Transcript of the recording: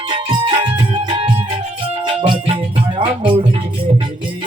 બધી માયા મૂડી મેલી.